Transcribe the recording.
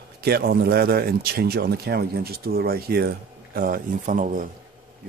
Get on the ladder and change it on the camera. You can just do it right here in front of your